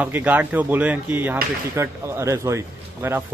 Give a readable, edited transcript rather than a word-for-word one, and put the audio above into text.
आपके गार्ड थे वो बोले हैं कि यहाँ पे टिकट, अरे सॉरी, अगर आप।